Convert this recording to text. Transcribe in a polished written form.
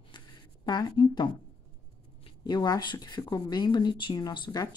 Tá? Então, eu acho que ficou bem bonitinho o nosso gatinho.